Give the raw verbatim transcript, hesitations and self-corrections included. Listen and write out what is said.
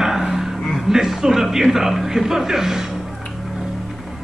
Nessuna pietà, che parte andato?